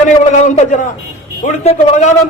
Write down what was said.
ಒಳಗಾದಂತ ಜನ, ತುಳಿತಕ್ಕೆ ಒಳಗಾದಂತ.